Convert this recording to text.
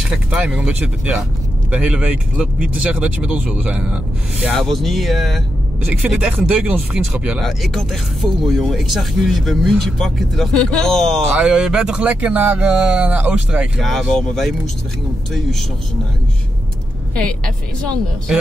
Gekke timing, omdat je, ja, de hele week liep te zeggen dat je met ons wilde zijn. Ja, het was niet... Dus ik vind het echt een deuk in onze vriendschap, Jelle. Ja, ik had echt FOMO, jongen. Ik zag jullie bij München pakken, toen dacht ik, oh. Ah, joh, je bent toch lekker naar Oostenrijk geweest? Ja, wel, maar we gingen om 2 uur s'nachts naar huis. Hey, even iets anders.